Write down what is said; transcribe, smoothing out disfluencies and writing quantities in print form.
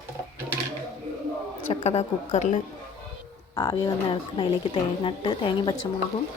ചക്കത കുക്കറിൽ ആവി വന്ന് ഇളക്കണം. അതിലേക്ക് തേങ്ങ ഇട്ട് തേങ്ങയും പച്ചമുളകും.